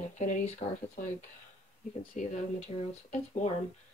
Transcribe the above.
Infinity scarf. It's like, you can see the materials. It's warm.